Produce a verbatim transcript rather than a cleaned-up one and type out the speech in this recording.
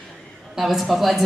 Давайте поаплодируем.